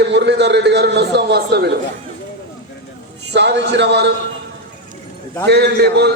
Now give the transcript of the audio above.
మురళీధర్ రెడ్డి గారు నొస్సం వాస్తవ్యులు. సాధించిన వారు కేఎన్డి బుల్.